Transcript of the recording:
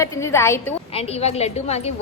ತಿಂದಿದ್ದು ಆಯ್ತು. ಅಂಡ್ ಇವಾಗ ಲಡ್ಡು ಮಾಗೆ.